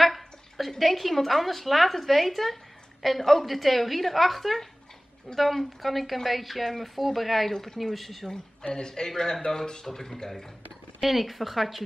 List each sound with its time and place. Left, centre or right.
0.0 s a sound: centre
0.7 s a woman's voice: centre
7.5 s speech: centre
8.7 s speech: left
11.0 s a woman's voice: centre